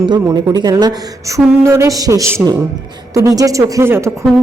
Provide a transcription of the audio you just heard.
মনে করি, কেননা সুন্দরের শেষ নেই। তো নিজের চোখে যতক্ষণ